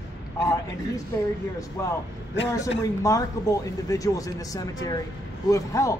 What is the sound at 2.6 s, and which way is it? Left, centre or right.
A man's voice, centre.